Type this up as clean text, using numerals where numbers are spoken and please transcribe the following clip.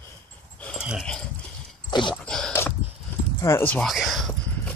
Alright. Good dog. Alright, let's walk.